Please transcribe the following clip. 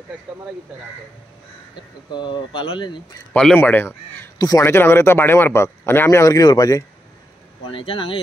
कस्टमराक विचारा. पालोले न्ही. पालोलेम भाडें आहा. तूं फोंड्याच्यान हांगा येता भाडें मारपाक आनी आमी हांगा कितें करपाचें? फोंड्याच्यान हांगा.